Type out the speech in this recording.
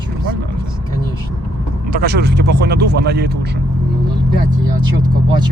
Нормально? Конечно. Ну так а что, у тебя плохой надув, она едет лучше. Ну, 0,5 я чітко бачив.